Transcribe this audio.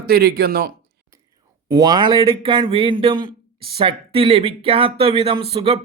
ിരിക്കുന്നു. വാളെടുക്കാൻ വീണ്ടും ശക്തി ലഭിക്കാത്ത വിധം.